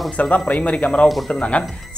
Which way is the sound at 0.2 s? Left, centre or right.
Left.